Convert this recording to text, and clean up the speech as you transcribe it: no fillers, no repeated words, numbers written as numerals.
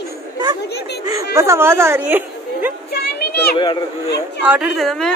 बस आवाज आ रही है। ऑर्डर दे दो मैं।